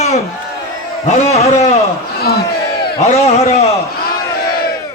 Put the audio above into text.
Har Har Har Har.